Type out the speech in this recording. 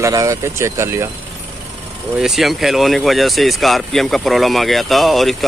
लगा के चेक कर लिया। तो ACM fail होने की वजह से इसका RPM का प्रॉब्लम आ गया था और इसका।